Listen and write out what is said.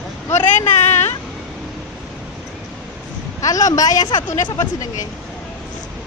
Morena. Halo Mbak, yang satunya siapa jenenge?